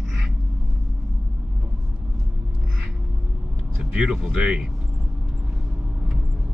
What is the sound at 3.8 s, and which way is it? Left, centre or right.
Vehicle, right.